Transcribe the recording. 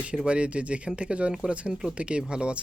দেশের বাইরে যে যেখান থেকে জয়েন করেছেন প্রত্যেকেই ভালো আছেন।